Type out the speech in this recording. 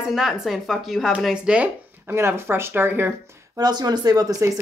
That and saying, fuck you, have a nice day. I'm going to have a fresh start here. What else do you want to say about this Ace of